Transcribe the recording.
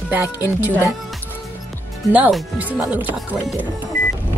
Back into that. No, you see my little taco right there.